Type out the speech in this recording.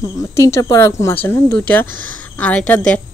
3টার পর আর ঘুম আসে না, 2টা 2:30 1:30।